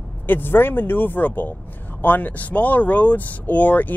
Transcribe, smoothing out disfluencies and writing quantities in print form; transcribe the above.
It's very maneuverable. On smaller roads or